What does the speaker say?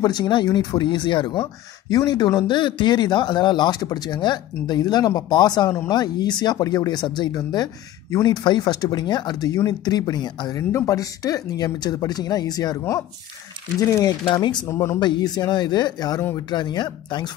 படிச்சிங்கன்னா யூனிட் 4 ஈஸியாக இருக்கும். யூனிட் 1 வந்து தியரி தான், அதனால் லாஸ்ட்டு படிச்சுக்கோங்க. இந்த இதில் நம்ம பாஸ் ஆகணும்னா ஈஸியாக படிக்கக்கூடிய சப்ஜெக்ட் வந்து யூனிட் 5 ஃபஸ்ட்டு படிங்க, அடுத்து யூனிட் 3 படிங்க. அது ரெண்டும் படிச்சுட்டு நீங்கள் மிச்சது படிச்சிங்கன்னா ஈஸியாக இருக்கும். இன்ஜினியரிங் எக்கனாமிக்ஸ் ரொம்ப ரொம்ப ஈஸியான இது, யாரும் விட்டுறாதீங்க. Thanks.